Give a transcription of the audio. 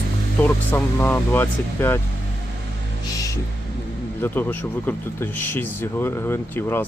Торксом на 25. Для того, щоб викрутити 6 гвинтів. Раз,